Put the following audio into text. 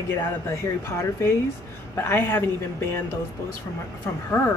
Get out of the Harry Potter phase, but I haven't even banned those books from her.